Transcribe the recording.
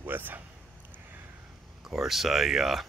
With. Of course, I